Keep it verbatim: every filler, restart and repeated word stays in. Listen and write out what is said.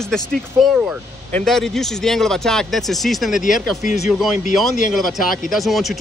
The stick forward, and that reduces the angle of attack. That's a system that the aircraft feels you're going beyond the angle of attack. It doesn't want you to